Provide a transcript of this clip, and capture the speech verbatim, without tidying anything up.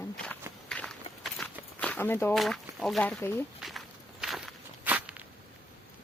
અમે તો ઓગાર કહીએ.